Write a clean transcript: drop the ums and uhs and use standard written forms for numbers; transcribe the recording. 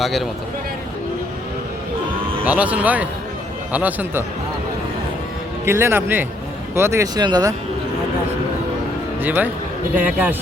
আগের মতো। ভালো আছেন ভাই? ভালো আছেন তো? কিনলেন আপনি? কোথা থেকে এসেছিলেন দাদা? জি ভাই। এটা 81।